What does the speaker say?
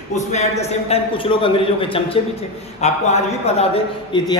उसमें eight the same time कुछ लोग अंग्रेजों के चमचे भी थे। आपको आज भी बता दें, इतिहास।